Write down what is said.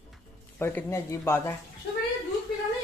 पर कितनी अजीब बात है। दूध पीना।